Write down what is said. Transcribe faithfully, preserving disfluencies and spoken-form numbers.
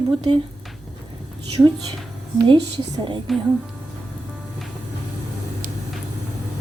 Бути чуть нижче середнього.